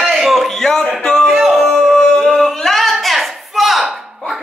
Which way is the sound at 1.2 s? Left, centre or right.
Centre.